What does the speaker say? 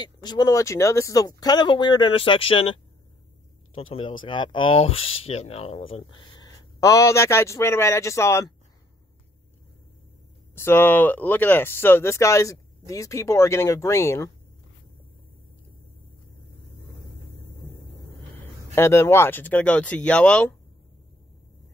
Just want to let you know, this is a kind of a weird intersection. Don't tell me that was a cop. Oh, shit, no, that wasn't. Oh, that guy just ran red. I just saw him. So, look at this. So, these people are getting a green. And then watch, it's going to go to yellow.